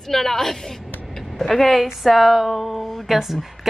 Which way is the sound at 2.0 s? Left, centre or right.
Centre.